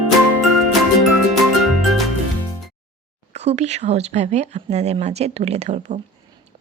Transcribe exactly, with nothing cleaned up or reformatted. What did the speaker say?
খুবই সহজভাবে আপনাদের মাঝে তুলে ধরব।